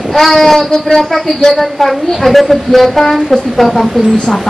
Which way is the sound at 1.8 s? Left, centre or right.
Centre.